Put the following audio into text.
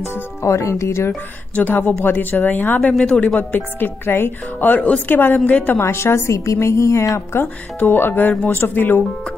और इंटीरियर जो था वो बहुत ही अच्छा था। यहाँ पे हमने थोड़ी बहुत पिक्स क्लिक कराई और उसके बाद हम गए तमाशा, सीपी में ही है आपका। तो अगर most of the लोग